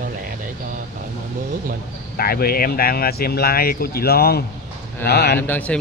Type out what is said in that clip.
Lẹ để cho khỏi mơ ước mình. Tại vì em đang xem live của chị Loan. Đó anh. Em đang xem.